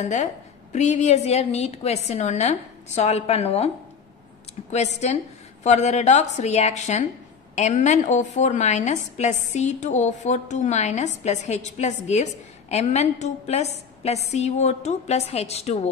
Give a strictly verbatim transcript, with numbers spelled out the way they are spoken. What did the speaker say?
வந்து previous year NEET question ஒன்று solve பண்ணுவோம். Question for the redox reaction M N O four minus plus C two O four two minus plus H plus gives M N two plus plus C O two plus H two O.